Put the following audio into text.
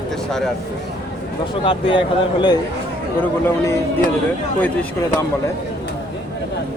8.5। দর্শক, আর 2-1 হাজার হলেই গরুগুলো উনি দিয়ে দেবে। 35 করে দাম বলে।